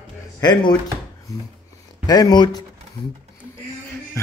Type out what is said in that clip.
Helmut. Helmut.